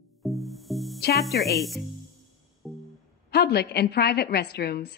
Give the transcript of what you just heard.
Chapter 8. Public and Private Restrooms.